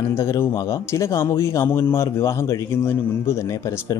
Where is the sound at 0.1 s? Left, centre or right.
Left.